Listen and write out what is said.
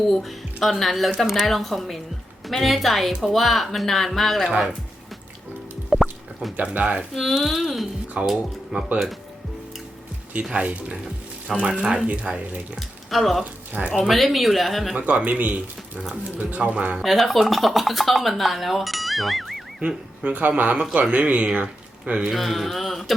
ตอนนั้นแล้วจำได้ลองคอมเมนต์ ไม่แน่ใจเพราะว่ามันนานมากแล้ว ใช่ อะ ผมจำได้ อืม เขามาเปิดที่ไทยนะครับ เข้ามาขายที่ไทยอะไรเงี้ย เอาเหรอ ใช่ อ๋อไม่ได้มีอยู่แล้วใช่ไหม เมื่อก่อนไม่มีนะครับ เพิ่งเข้ามา แล้วถ้าคนบอกว่าเข้ามานานแล้วอะ เนาะเพิ่งเข้ามาเมื่อก่อนไม่มีไงแบบนี้ อ่าจะ